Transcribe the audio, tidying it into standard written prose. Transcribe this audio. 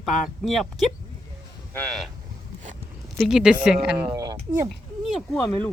ปากเงียบกิ๊บ ได้ยินแต่เสียงอัน เงียบเงียบกลัวไหมลุง